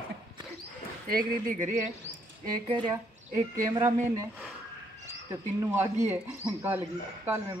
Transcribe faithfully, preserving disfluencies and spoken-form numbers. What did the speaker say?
एक दीदी घरी है, एक कह रहा, एक कैमरा मैन है, तो तीनों आ गई है कल की। कल मैं।